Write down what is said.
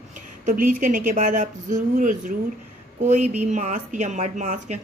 तो ब्लीच करने के बाद आप ज़रूर और ज़रूर कोई भी मास्क या मड मास्क या।